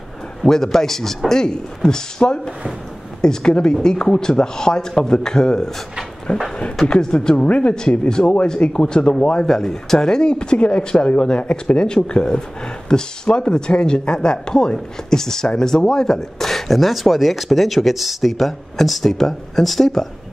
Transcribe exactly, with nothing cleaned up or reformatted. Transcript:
Where the base is e, the slope is going to be equal to the height of the curve, okay? Because the derivative is always equal to the y value. So at any particular x value on our exponential curve, the slope of the tangent at that point is the same as the y value. And that's why the exponential gets steeper and steeper and steeper.